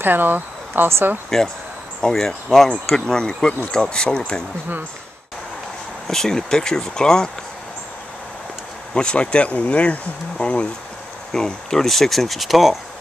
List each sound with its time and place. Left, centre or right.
0.0 s speech: right
1.3 s speech: centre
6.0 s speech: centre
8.9 s speech: left
11.3 s speech: centre